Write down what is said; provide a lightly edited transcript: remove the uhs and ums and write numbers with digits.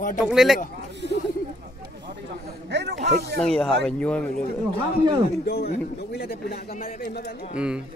Tok lelek. Hei, nang ya ha ba nyua me.